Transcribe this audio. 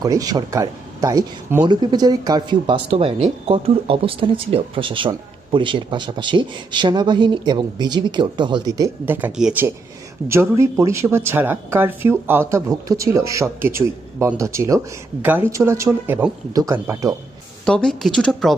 করে সরকার। তাই মৌলভীবাজারের কারফিউ বাস্তবায়নে কঠোর অবস্থানে ছিল প্রশাসন। পুলিশের পাশাপাশি সেনাবাহিনী এবং বিজিবিকেও টহল দিতে দেখা গিয়েছে। জরুরি পরিষেবা ছাড়া কারফিউ আওতাভুক্ত ছিল সবকিছুই। বন্ধ ছিল গাড়ি চলাচল এবং দোকানপাটও। তবে কিছুটা।